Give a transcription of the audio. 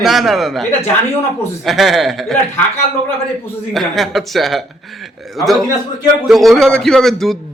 না না না না। এটা জানিও না প্রসেসিং। এটা ঢাকার লোকরা খালি প্রসেসিং জানে। আচ্ছা, আমাদের দিনাজপুরে কেউ তো ওইভাবে কিভাবে দুধ?